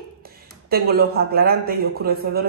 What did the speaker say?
Tengo los aclarantes y oscurecedores.